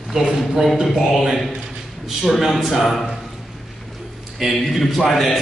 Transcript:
Go from broke to balling, short amount of time. And you can apply that.